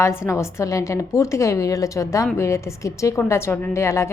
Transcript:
కావాల్సిన వస్తువులు ఏంటంటే పూర్తిగా ఈ వీడియోలో చూద్దాం. వీడియో అయితే స్కిప్ చేయకుండా చూడండి. అలాగే.